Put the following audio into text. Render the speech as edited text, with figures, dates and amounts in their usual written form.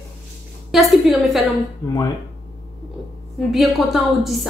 Kiyès ki pi renmen fè lanmou? Mwen. M byen kontan ou di sa.